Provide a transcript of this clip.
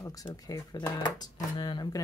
Looks okay for that. And then I'm going